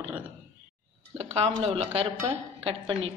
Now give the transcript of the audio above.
போடுறது. இந்த காம்பில் உள்ள கருப்பை கட் பண்ணிட்டு.